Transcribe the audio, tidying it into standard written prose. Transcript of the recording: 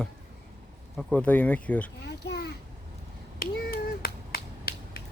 Bak orada yemek yiyor.